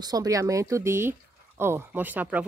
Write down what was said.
Sombreamento de, ó, mostrar pra